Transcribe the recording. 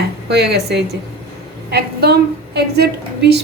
হয়ে গেছে, এই যে একদম এক্সাক্ট 20।